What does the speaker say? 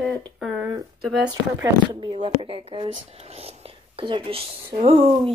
Or the best for pets would be leopard geckos, because they're just so